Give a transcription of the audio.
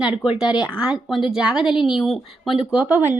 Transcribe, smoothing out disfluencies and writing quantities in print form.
ನಡ್ಕೊಳ್ತಾರೆ. ಆ ಒಂದು ಜಾಗದಲ್ಲಿ ನೀವು ಒಂದು ಕೋಪವನ್ನು.